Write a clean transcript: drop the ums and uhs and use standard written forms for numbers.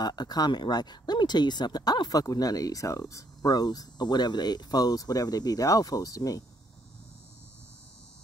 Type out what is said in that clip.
A comment, right? Let me tell you something. I don't fuck with none of these hoes, bros, or whatever they, foes, whatever they be. They're all foes to me.